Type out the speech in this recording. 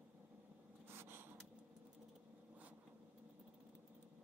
(no speech)